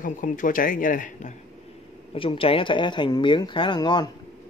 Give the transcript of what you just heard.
Không cho cháy như này này. Nói chung cháy nó sẽ thành miếng khá là ngon.